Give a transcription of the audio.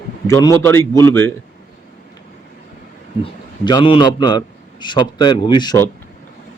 জন্ম তারিখ বলবে, জানুন আপনার সপ্তাহের ভবিষ্যৎ।